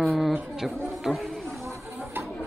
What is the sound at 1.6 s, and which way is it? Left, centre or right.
Chatter, right.